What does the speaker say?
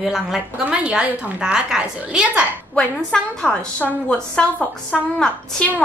能力。咁咧而家要同大家介紹呢一隻永生台信活修復生物纖維。